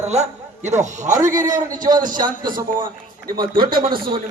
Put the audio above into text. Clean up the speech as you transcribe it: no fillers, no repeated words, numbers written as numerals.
ಇದು ಹಾರುಗೇರಿಯವರ ನಿಜವಾದ ಶಾಂತ ಸ್ವಭಾವ, ನಿಮ್ಮ ದೊಡ್ಡ ಮನಸ್ಸು.